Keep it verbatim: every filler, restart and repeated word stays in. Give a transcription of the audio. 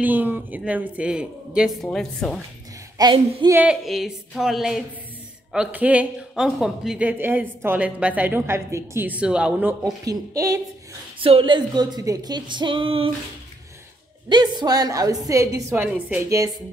Let me say just little. And here is toilet. Okay, uncompleted. Here is toilet, but I don't have the key, so I will not open it. So let's go to the kitchen. This one, I would say this one is a just.